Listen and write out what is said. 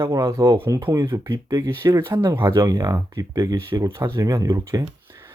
하고 나서 공통인수 b 빼기 c를 찾는 과정이야. B 빼기 c로 찾으면 이렇게.